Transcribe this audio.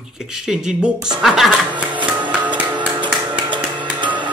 Exchanging books.